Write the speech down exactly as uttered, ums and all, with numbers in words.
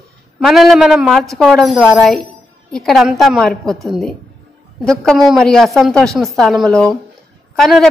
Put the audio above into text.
మనల్ని మనం మార్చుకోవడం ద్వారా ఇక్కడంతా మారిపోతుంది. దుఃఖము మరియు అసంతోషం స్థానములో కనురె.